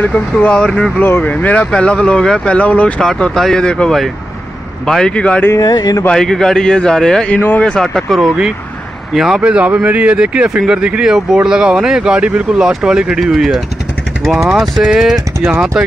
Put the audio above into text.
Welcome to our new blog है। मेरा पहला ब्लॉग है, पहला ब्लॉग स्टार्ट होता है। ये देखो भाई, भाई की गाड़ी है, इन भाई की गाड़ी ये जा रहे हैं, इनों के साथ टक्कर होगी। यहाँ पे जहाँ पे मेरी ये देखिए फिंगर दिख रही है, वो बोर्ड लगा हुआ ना, ये गाड़ी बिल्कुल लास्ट वाली खड़ी हुई है, वहाँ से यहाँ तक।